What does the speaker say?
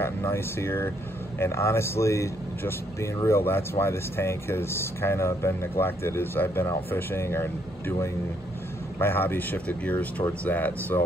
Gotten nice here. And honestly, just being real, that's why this tank has kind of been neglected, is I've been out fishing or doing my hobby, shifted gears towards that. So.